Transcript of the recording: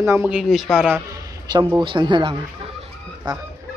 Na ako maglinis para isang buhusan na lang. Ah.